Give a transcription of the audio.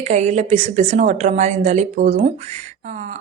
கையில் பிசு பிசுன்னு ஒட்டுற மாதிரி இருந்தாலே போதும்.